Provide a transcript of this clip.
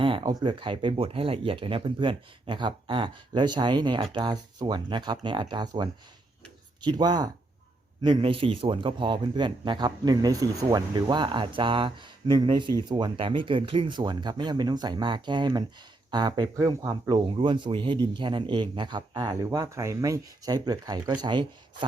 เอาเปลือกไข่ไปบดให้ละเอียดเลยนะเพื่อนๆนะครับแล้วใช้ในอัตราส่วนนะครับในอัตราส่วน คิดว่า 1 ใน 4 ส่วนก็พอเพื่อนๆนะครับ1ใน 4 ส่วน หรือว่าอาจจะ 1 ใน 4 ส่วน แต่ไม่เกินครึ่งส่วนครับไม่จำเป็นต้องใส่มากแค่ให้มันไปเพิ่มความโปร่งร่วนซุยให้ดินแค่นั้นเองนะครับหรือว่าใครไม่ใช้เปลือกไข่ก็ใช้